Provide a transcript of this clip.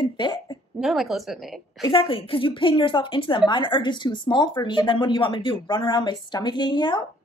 Fit? None of my clothes fit me. Exactly, because you pin yourself into them. Mine are just too small for me, and then what do you want me to do? Run around my stomach hanging out?